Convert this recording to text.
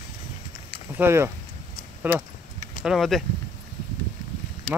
座るよ。ほら、ほら待て。